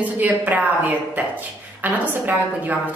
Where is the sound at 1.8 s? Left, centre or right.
Right.